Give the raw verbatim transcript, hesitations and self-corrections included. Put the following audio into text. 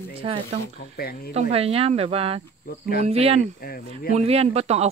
ใช่ต้อง ของแปลงนี้ ต้องพยายามแบบว่า ลด หมุนเวียน เออหมุนเวียน หมุนเวียนบ่ต้องเอา